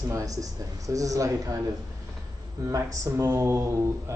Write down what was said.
Maximize this thing. So this is like a kind of maximal.